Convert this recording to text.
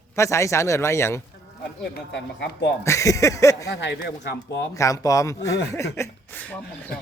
ภาษาอีสานเอิ้นว่าหยัง อันเอิ้นสั้นๆมะขามป้อม ถ้าไทยเรียกมะขามป้อม ขามปลอม